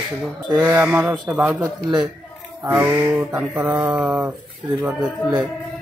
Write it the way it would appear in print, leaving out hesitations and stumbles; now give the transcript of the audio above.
ସେ ଆମର ସେ ଭାଉଜ ଥିଲେ ଆଉ ତାଙ୍କର ସ୍ତ୍ରୀ ମଧ୍ୟ ଥିଲେ।